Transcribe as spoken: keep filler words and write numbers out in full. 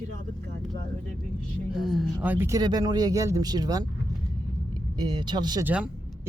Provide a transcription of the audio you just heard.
Kiralık galiba, öyle bir şey yazmış. Ha, ay bir kere ben oraya geldim Şirvan. Ee, çalışacağım.